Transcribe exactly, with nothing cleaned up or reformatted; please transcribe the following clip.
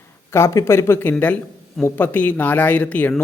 കാപ്പിപ്പരിപ്പ് കിൻഡൽ മുപ്പത്തി നാലായിരത്തി എണ്ണൂറ്.